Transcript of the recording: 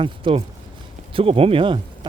또 두고 보면.